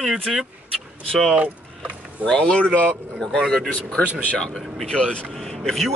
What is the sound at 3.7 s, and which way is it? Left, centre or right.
Speech, left.